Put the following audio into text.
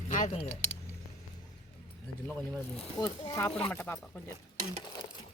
இருக்குங்க. நான் சும்மா கொஞ்சமாக. போதும், சாப்பிட மாட்டேன் பாப்பா கொஞ்சம். ம்.